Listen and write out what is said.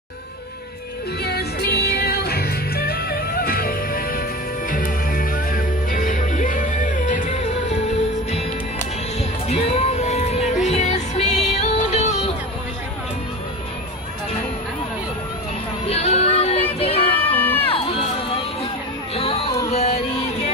Gets me, you do. You do. Nobody gets me, you do. You do. Nobody.